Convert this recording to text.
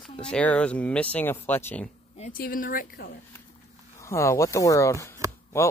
This arrow is missing a fletching. And it's even the right color. Oh, what the world. Well,